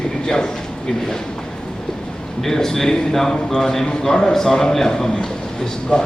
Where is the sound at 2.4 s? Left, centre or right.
Centre.